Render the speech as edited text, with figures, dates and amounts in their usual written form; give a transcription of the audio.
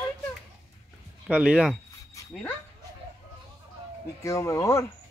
Calidad. Mira. Y quedó mejor.